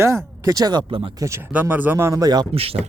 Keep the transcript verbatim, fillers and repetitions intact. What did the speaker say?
Ya keçe kaplama, keçe. Adamlar zamanında yapmışlar.